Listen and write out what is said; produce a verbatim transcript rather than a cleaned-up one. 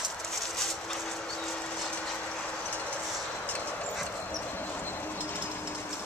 (no speech)